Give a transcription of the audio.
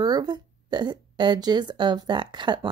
Curve the edges of that cut line.